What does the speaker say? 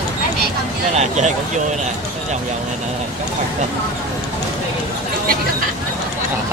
Cái này chơi cũng vui nè, cái vòng vòng này nè, chóng mặt.